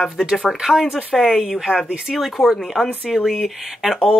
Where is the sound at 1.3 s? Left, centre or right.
Centre.